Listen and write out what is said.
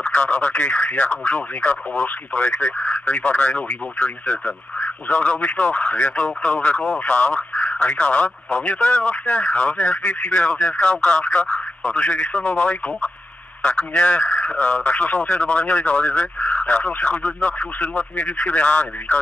A taky, jak můžou vznikat obrovský projekty, které pak najednou hýbou celým světem. Uzavřel bych to větou, kterou řekl on sám a říkal, hele, pro mě to je vlastně hrozně hezký příběh, hrozně hezká ukázka, protože když jsem byl malý kluk, tak jsme samozřejmě doma neměli televizi a já jsem se chodil dívat k sousedům a ti mě vždycky vyháněli. Říkali,